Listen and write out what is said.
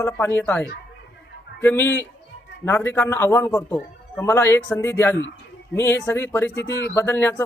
पाणी येत आहे की मी नागरिकांना आव्हान करतो की मला एक संधी द्यावी. मी ही सगळी परिस्थिती बदलण्याचं.